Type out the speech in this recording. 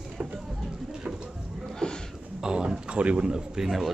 Oh, and Cody wouldn't have been able to